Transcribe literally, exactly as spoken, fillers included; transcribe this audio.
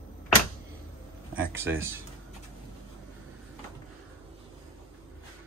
Access.